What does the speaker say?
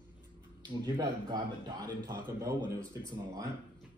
Did you hear about the guy that died in Taco Bell when he was fixing a light?